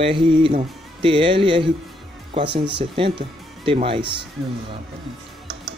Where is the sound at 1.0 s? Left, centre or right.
Right.